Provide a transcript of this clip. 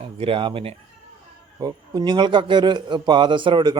ഗ്രാമിന്. അപ്പോൾ കുഞ്ഞുങ്ങൾക്കൊക്കെ ഒരു പാദസരം എടുക്കണം.